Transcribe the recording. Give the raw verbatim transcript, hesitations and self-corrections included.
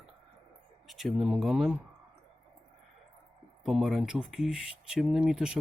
Z ciemnym ogonem. Pomarańczówki z ciemnymi też.